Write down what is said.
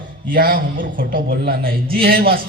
या हुंबूर खोटो बोलला नाही. जी हे.